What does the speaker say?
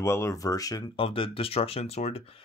Dweller version of the Destruction Sword.